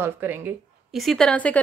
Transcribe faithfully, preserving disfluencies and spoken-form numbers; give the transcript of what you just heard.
करेंगे। इसी तरह से।